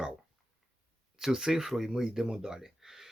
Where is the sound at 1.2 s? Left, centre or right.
Centre.